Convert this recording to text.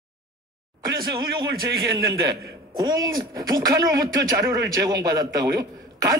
그래서 의혹을 제기했는데 북한으로부터 자료를 제공받았다고요?